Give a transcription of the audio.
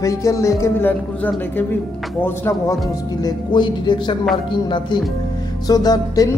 Vehicle लेके भी, land cruiser लेके भी पहुंचना बहुत मुश्किल है, कोई direction marking nothing. So the 10